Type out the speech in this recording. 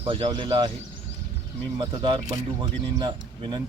बजावलेला आहे. मी मतदार बंधू भगिनींना विनंती.